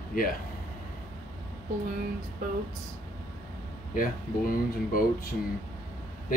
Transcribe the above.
Yeah. Balloons, boats. Yeah, balloons and boats, and they